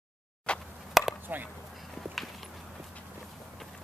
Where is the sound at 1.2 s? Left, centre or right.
Right.